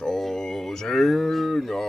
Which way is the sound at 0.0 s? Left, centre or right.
Centre.